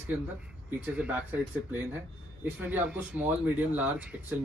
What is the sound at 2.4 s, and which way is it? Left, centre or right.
Speech, centre.